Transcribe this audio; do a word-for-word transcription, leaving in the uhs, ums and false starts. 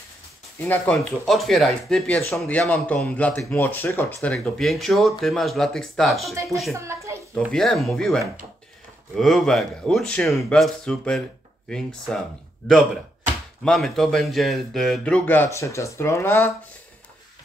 I na końcu otwieraj ty pierwszą, ja mam tą dla tych młodszych od czterech do pięciu, ty masz dla tych starszych. Później Tutaj też są naklejki. To wiem, mówiłem. Uwaga, ucz się i baw Super Thingsami. Dobra, mamy, to będzie druga, trzecia strona.